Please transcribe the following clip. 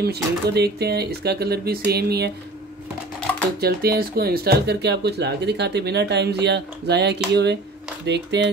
Machine को देखते हैं, इसका कलर भी सेम ही है। तो चलते हैं इसको इंस्टॉल करके आपको चला के दिखाते हैं बिना टाइम ज़ाया किए हुए। देखते हैं।